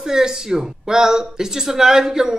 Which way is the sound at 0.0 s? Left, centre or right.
Centre.